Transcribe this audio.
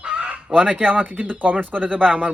অনেকে আমাকে কিন্তু কমেন্টস করে যে ভাই আমার